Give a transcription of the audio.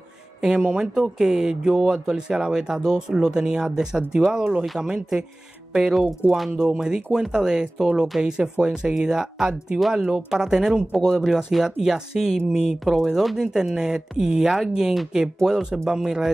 En el momento que yo actualicé a la beta 2 lo tenía desactivado, lógicamente, pero cuando me di cuenta de esto, lo que hice fue enseguida activarlo para tener un poco de privacidad y así mi proveedor de internet y alguien que pueda observar mi red.